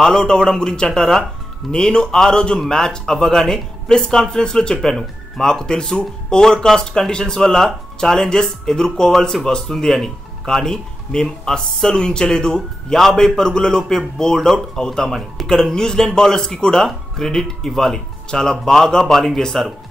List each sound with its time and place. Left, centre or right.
0.0 s a man's voice: centre